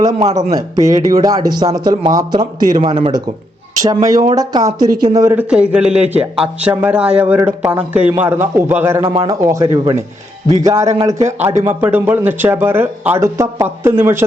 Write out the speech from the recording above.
മറന്ന് പേടിയുടെ അടിസ്ഥാനത്തിൽ മാത്രം തീരുമാനമെടുക്കും. ക്ഷമയോടെ കാത്തിരിക്കുന്നവരുടെ കൈകളിലേക്ക് അക്ഷമരായവരുടെ പണം കൈമാറുന്ന ഉപകരണമാണ് ഓഹരി വിപണി. വികാരങ്ങൾക്ക് അടിമപ്പെടുമ്പോൾ നിക്ഷേപകർ അടുത്ത 10 നിമിഷ.